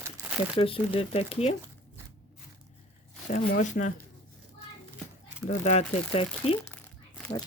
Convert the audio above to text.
Якщо сюди такі, це можна додати такі.